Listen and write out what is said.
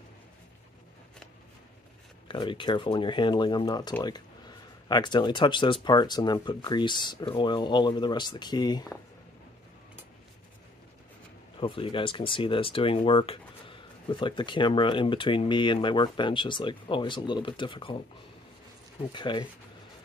Got to be careful when you're handling them not to like accidentally touch those parts and then put grease or oil all over the rest of the key. Hopefully you guys can see this. Doing work with like the camera in between me and my workbench is like always a little bit difficult. Okay.